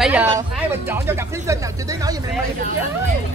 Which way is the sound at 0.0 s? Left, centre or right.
Centre.